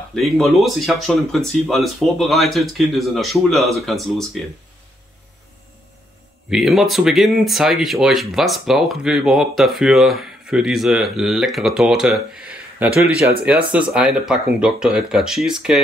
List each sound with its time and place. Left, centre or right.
0.1 s speech: centre
6.5 s speech: centre
13.2 s speech: right
13.5 s speech: centre